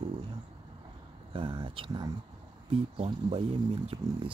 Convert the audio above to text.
កាលឆ្នាំ2003មានជំងឺ។